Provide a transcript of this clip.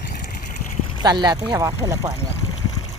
चाललं आता ह्या वाफ्याला पाणी आपलं.